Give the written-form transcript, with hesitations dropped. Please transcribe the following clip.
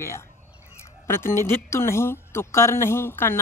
गया। प्रतिनिधित्व नहीं तो कर नहीं का।